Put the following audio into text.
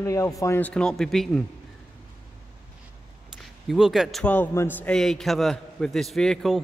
Alfinance cannot be beaten. You will get 12 months AA cover with this vehicle.